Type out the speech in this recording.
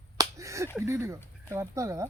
ఇటు ఇటుగో పడతావు కదా.